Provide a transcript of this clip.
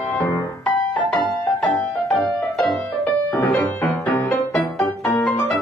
(no speech)